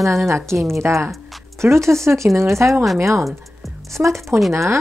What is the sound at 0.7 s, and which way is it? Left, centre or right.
Speech, right.